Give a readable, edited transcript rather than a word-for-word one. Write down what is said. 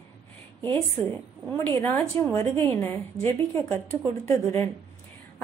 இயேசு உம்முடைய ராஜ்யம் வருக என ஜெபிக்க கற்றுக் கொடுத்ததுடன்